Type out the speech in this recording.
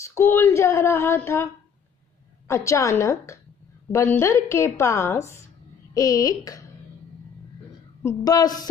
School जा रहा था। अचानक बंदर के पास एक बस।